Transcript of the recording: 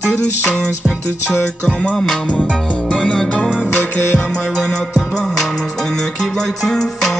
Did a show and spent the check on my mama. When I go on vacay, I might run out the Bahamas. And I keep like 10 phones.